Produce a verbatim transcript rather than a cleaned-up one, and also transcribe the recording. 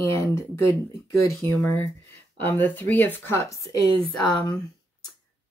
And good, good humor. Um, the Three of Cups is, um,